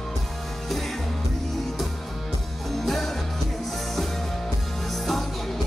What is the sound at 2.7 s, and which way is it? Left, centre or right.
Music, centre.